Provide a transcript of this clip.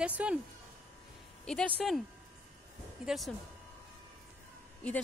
इधर सुन, इधर सुन, इधर सुन, इधर।